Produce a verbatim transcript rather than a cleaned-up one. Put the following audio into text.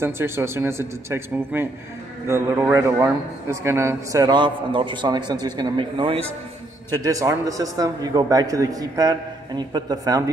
Sensor, so as soon as it detects movement, the little red alarm is gonna set off and the ultrasonic sensor is gonna make noise. To disarm the system, you go back to the keypad and you put the found.